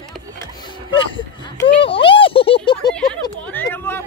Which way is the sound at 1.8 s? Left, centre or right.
Left.